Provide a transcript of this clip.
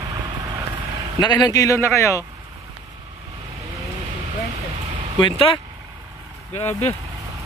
Nakailang kilo na kayo? Kwenta? Grabe.